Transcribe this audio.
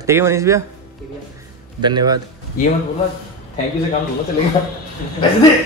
ठीक है मनीष भैया, धन्यवाद। ये मत बोलना thank you से काम थोड़ा चलेगा।